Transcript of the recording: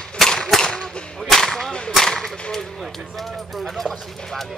Okay, sauna and then the frozen lake. And sauna, frozen Ano kasi bali?